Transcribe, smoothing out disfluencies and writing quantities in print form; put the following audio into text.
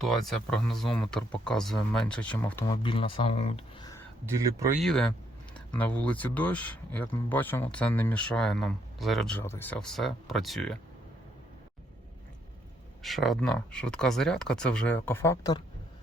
Ситуація, прогнозометр показує менше, ніж автомобіль на самому ділі проїде. На вулиці дощ, як ми бачимо, це не мішає нам заряджатися, все працює. Ще одна швидка зарядка, це вже екофактор.